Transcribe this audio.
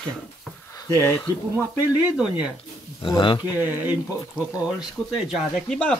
É tipo um apelido, né? Porque em polsku to jest dziadek i babka.